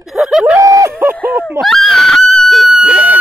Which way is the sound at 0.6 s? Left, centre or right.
Right.